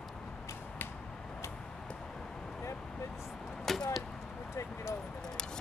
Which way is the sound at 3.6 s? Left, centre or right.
Centre.